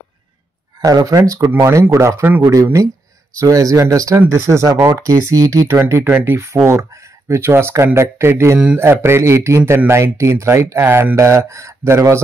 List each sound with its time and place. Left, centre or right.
0.7 s speech: right
2.2 s speech: right
2.5 s speech: right
6.0 s speech: right